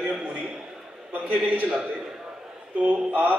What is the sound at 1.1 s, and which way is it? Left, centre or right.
Speech, right.